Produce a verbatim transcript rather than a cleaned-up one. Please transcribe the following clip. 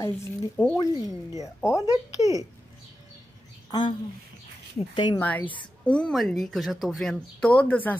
Mas olha, olha aqui. Ah, e tem mais uma ali que eu já tô vendo todas as